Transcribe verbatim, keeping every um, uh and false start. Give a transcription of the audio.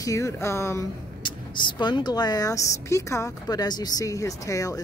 Cute um, spun glass peacock, but as you see, his tail is